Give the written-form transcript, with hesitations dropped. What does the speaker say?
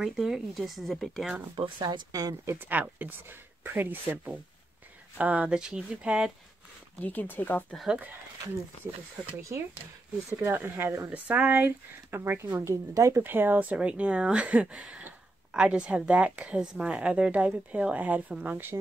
Right there, you just zip it down on both sides and it's out. It's pretty simple. The changing pad, you can take off the hook. You see this hook right here. You just took it out and have it on the side. I'm working on getting the diaper pail, so right now I just have that because my other diaper pail I had from Munction.